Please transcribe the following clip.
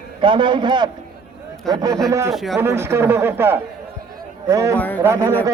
কানাইঘাট উপজেলার পুলিশ কর্মকর্তা রাধানগর।